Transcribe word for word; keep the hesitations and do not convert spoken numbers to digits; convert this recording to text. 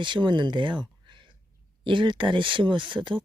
심었는데요. 일월 달에 심었어도.